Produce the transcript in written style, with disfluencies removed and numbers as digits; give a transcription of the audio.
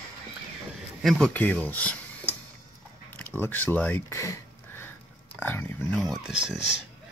Input cables. Looks like, I don't even know what this is.